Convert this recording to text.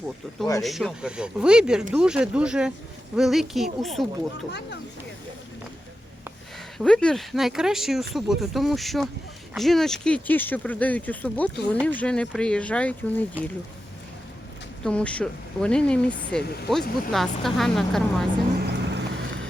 Тому що вибір дуже-дуже великий у суботу. Вибір найкращий у суботу, тому що жіночки, ті, що продають у суботу, вони вже не приїжджають у неділю, тому що вони не місцеві. Ось, будь ласка, Ганна Кармазіна.